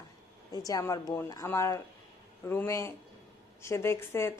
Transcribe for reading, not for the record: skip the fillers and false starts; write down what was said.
এই যে আমার বোন আমার রুমে সে দেখছে।